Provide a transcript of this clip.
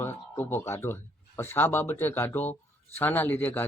ટોપો કાઢો છે, પણ શા બાબતે કાઢો, શાના લીધે કાઢો?